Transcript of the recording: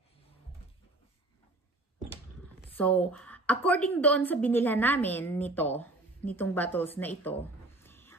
So, according doon sa binilhan namin nitong bottles na ito,